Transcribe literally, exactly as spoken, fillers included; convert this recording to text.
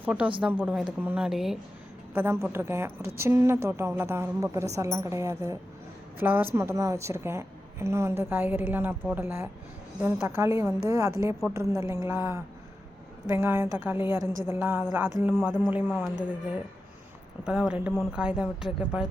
Photos தான் போடுவேன் இதுக்கு முன்னாடி. இப்போ தான் போட்டிருக்கேன். ஒரு சின்ன தோட்டம், அவ்வளோதான், ரொம்ப பெருசாலாம் கிடையாது. ஃப்ளவர்ஸ் மட்டும்தான் வச்சுருக்கேன். இன்னும் வந்து காய்கறிலாம் நான் போடலை. இது வந்து தக்காளி வந்து அதிலே போட்டிருந்தேன் இல்லைங்களா, வெங்காயம் தக்காளி அரிஞ்சதெல்லாம் அதில் அதில் அது மூலிமா வந்தது இது. இப்போ தான் ஒரு ரெண்டு மூணு காய் தான் விட்டுருக்கு. பழுத்து.